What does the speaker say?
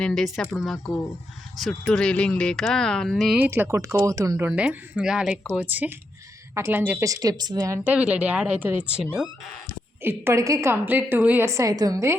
ఎండేస్తే అప్పుడు మాకు చుట్టూ రైలింగ్ లేక అన్నీ ఇట్లా కొట్టుకుపోతుంటుండే, గాలి ఎక్కువ వచ్చి. అట్లా అని చెప్పేసి క్లిప్స్ అంటే వీళ్ళ డాడీ అయితే తెచ్చిండు. ఇప్పటికీ కంప్లీట్ 2 ఇయర్స్ అవుతుంది.